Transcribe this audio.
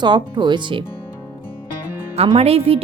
Soft হয়েছে। আমার এই ভিডিও।